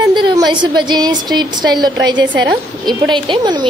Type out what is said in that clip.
అందరూ మైసూర్ బజ్జీని స్ట్రీట్ స్టైల్లో ట్రై చేశారా? ఇప్పుడైతే మనం